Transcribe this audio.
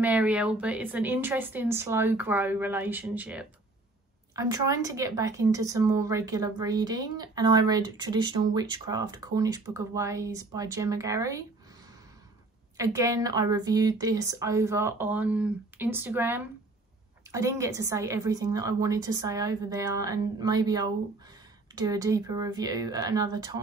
Meriel, but it's an interesting slow grow relationship. I'm trying to get back into some more regular reading, and I read Traditional Witchcraft, Cornish Book of Ways by Gemma Gary. Again, I reviewed this over on Instagram. I didn't get to say everything that I wanted to say over there, and maybe I'll do a deeper review at another time.